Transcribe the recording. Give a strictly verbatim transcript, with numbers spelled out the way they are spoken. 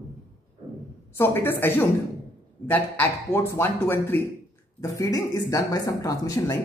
So it is assumed that at ports one, two and three, the feeding is done by some transmission line.